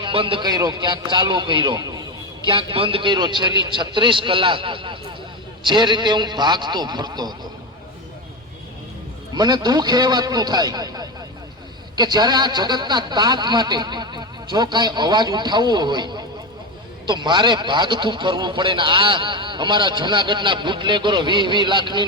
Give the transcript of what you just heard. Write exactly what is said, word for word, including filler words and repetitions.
બંધ કર્યો, ક્યાંક ચાલુ કર્યો, ક્યાંક બંધ કર્યો. છેલ્લી છત્રીસ કલાક જે રીતે હું ભાગતો ફરતો હતો, મને દુઃખ એ વાતનું થાય કે જ્યારે આ જગતના તાત માટે જો કાંઈ અવાજ ઉઠાવવો હોય તો મારે ભાગતું ફરવું પડે ને આ અમારા જુનાગઢના બુટલેગરો વીસ વીસ લાખની.